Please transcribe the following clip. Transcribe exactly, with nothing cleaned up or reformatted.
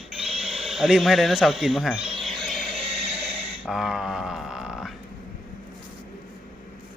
เอาลิงมาให้ไดโนเสาร์กินมั้งฮะ อ่า